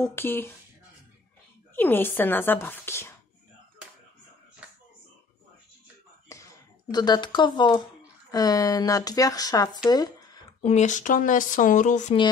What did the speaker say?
Półki i miejsce na zabawki. Dodatkowo na drzwiach szafy umieszczone są